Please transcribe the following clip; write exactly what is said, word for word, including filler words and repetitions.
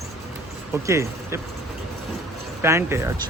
Okay, ते pant आहे. अच्छा.